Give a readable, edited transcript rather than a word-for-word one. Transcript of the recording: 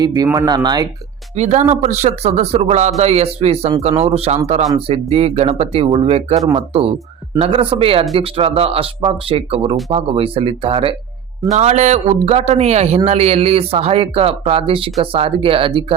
ಭೀಮಣ್ಣ ನಾಯ್ಕ್, ವಿಧಾನ ಪರಿಷತ್ ಸದಸ್ಯರುಗಳಾದ SV Sankanur, Shantaram Siddi, Ganapati Ulvekar ಮತ್ತು ನಗರಸಭೆಯ ಅಧ್ಯಕ್ಷರಾದ ಅಶ್ಫಾಕ್ ಶೇಖ್ ಅವರು ಭಾಗವಹಿಸಲಿದ್ದಾರೆ. ನಾಳೆ ಉದ್ಘಾಟನೆಯ ಹಿನ್ನೆಲೆಯಲ್ಲಿ ಸಹಾಯಕ ಪ್ರಾದೇಶಿಕ ಸಾರಿಗೆ ಅಧಿಕಾರಿ.